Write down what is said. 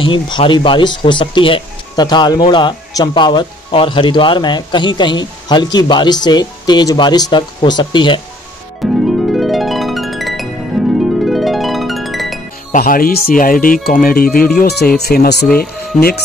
कहीं भारी बारिश हो सकती है तथा अल्मोड़ा, चंपावत और हरिद्वार में कहीं कहीं हल्की बारिश से तेज बारिश तक हो सकती है। पहाड़ी CID comedy video से फेमस हुए नेक।